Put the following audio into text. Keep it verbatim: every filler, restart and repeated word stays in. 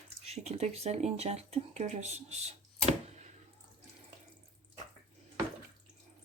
Bu şekilde güzel incelttim. Görüyorsunuz.